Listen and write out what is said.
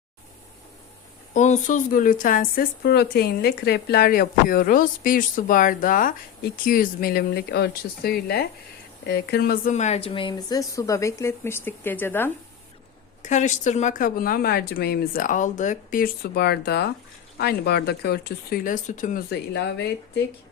Unsuz, glutensiz, proteinli krepler yapıyoruz. 1 su bardağı 200 milimlik ölçüsüyle kırmızı mercimeğimizi suda bekletmiştik geceden. Karıştırma kabına mercimeğimizi aldık. 1 su bardağı aynı bardak ölçüsüyle sütümüzü ilave ettik.